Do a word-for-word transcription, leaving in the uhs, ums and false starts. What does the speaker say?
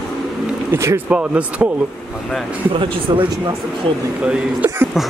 I ćeš spavat na stolu. Pa ne. Prvo će se leći nasred hodnika i...